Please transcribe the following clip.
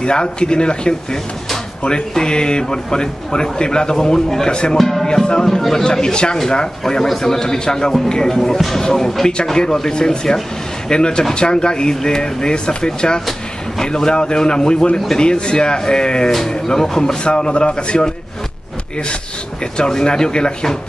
Que tiene la gente por este plato común que hacemos el día sábado, nuestra pichanga, obviamente nuestra pichanga porque somos pichangueros de esencia, es nuestra pichanga, y desde esa fecha he logrado tener una muy buena experiencia, lo hemos conversado en otras ocasiones, es extraordinario que la gente